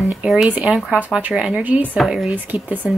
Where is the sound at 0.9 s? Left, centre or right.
Centre.